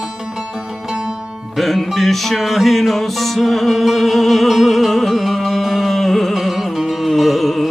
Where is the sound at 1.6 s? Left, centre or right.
Centre.